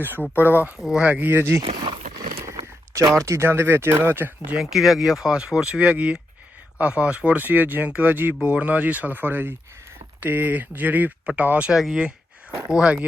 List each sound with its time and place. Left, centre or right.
0.0 s speech: right
0.8 s speech: centre
3.2 s speech: right
4.5 s speech: centre
11.7 s speech: centre